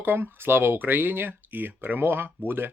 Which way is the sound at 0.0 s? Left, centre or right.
Right.